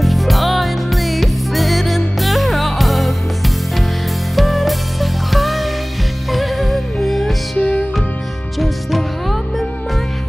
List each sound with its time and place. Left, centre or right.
0.0 s music: centre
8.5 s music: centre